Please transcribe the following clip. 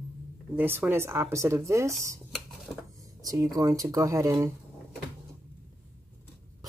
This one is opposite of this. So you're going to go ahead and